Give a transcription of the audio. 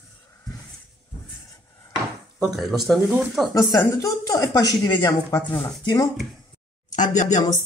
Ok, lo stendi tutto. Lo stendo tutto e poi ci rivediamo qua tra un attimo. Abbiamo